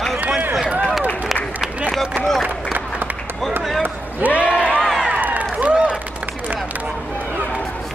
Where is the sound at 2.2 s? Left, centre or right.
Right.